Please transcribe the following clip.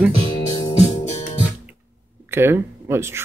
Okay, let's